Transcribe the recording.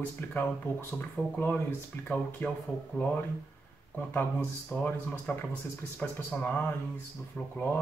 Vou explicar um pouco sobre o folclore, explicar o que é o folclore, contar algumas histórias, mostrar para vocês os principais personagens do folclore.